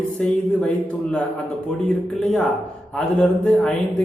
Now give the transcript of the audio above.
செய்து வைத்துள்ள அந்த பொடி இருக்கு இல்லையா, அதிலிருந்து 5